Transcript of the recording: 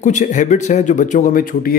कुछ हैबिट्स हैं जो बच्चों को हमें छोटी।